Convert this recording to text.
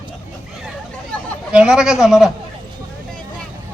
कळणारा का जाणारा?